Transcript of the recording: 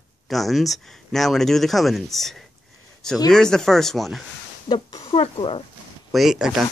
Guns. Now we're going to do the Covenants. So here's the first one. The Prickler. Wait, I got